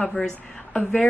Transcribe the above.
Covers a very